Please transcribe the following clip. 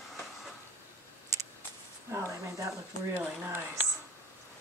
Wow, they made that look really nice.